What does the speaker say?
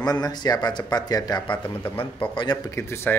Nah, siapa cepat dia dapat teman-teman. Pokoknya begitu saya